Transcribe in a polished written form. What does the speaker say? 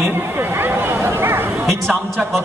এই চামচা।